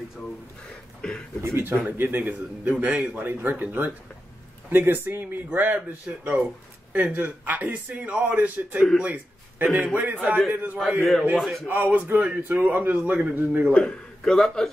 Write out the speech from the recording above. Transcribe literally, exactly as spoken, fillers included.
He be trying to get niggas new names while they drinking drinks. Nigga seen me grab this shit though, and just I, he seen all this shit take place. And then waited till I did this right here. And they said, "Oh, what's good, YouTube?" I'm just looking at this nigga like, cause I thought.